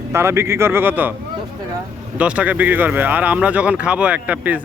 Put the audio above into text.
তারা বিক্রি করবে কত? 10 টাকা। 10 টাকা বিক্রি করবে। আর আমরা যখন খাবো একটা পিস।